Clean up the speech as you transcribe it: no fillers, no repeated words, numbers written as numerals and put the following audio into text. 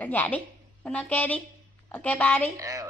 Con dạ đi. Con ok đi. Ok ba đi.